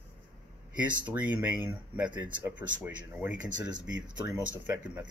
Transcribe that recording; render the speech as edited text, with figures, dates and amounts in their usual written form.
His three main methods of persuasion, or what he considers to be the three most effective methods.